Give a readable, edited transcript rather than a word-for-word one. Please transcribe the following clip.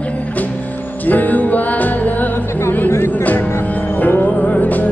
Do I love you or the